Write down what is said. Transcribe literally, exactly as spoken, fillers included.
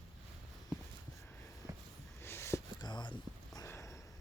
약간.